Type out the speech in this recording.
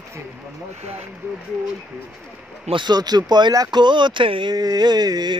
म सोध्छु पहिला को थिए।